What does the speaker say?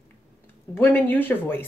Women, use your voice.